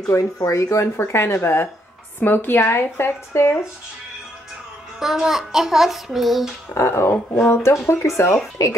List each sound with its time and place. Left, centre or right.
0.1 s speech: left
2.1 s a woman's voice: left
5.0 s child singing: centre
6.7 s speech: left